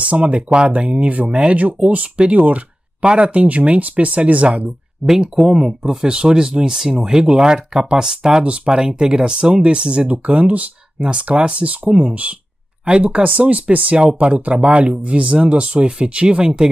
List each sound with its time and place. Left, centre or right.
0.0 s speech: right
1.6 s speech: right
5.2 s speech: centre